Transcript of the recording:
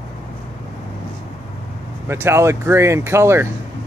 Metallic gray in color.